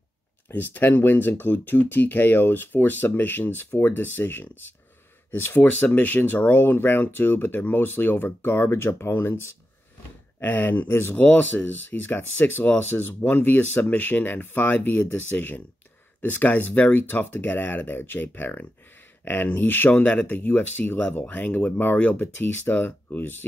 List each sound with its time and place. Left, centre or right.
0.5 s speech: left
5.7 s speech: left
10.4 s speech: left